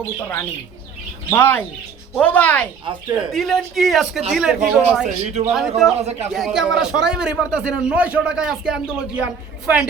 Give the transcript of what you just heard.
কবুতর রানিং ভাই, ও ভাই, আজকে দিলেন কি আজকে? দিলেন কি গো ভাই? খবর আছে, ইউটিউবারের আমি তো খবর আছে, কাস্টমারের খবর আছে। ক্যামেরা সরাই বেরিয়ে পারতাছি না। 900 টাকায় আজকে অ্যান্ডালুজিয়ান।